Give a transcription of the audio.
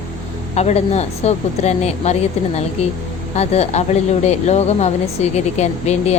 അവിടുന്ന് സ്വപുത്രനെ മറിയത്തിന് നൽകി. അത് അവളിലൂടെ ലോകം അവനെ സ്വീകരിക്കാൻ വേണ്ടിയായിരുന്നു.